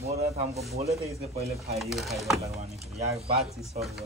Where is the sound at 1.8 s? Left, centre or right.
Centre.